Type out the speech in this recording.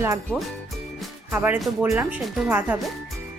রাখবো। খাবারে তো বললাম সেদ্ধ ভাত হবে।